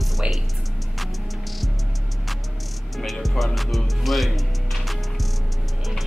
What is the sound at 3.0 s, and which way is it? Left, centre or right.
Music, centre.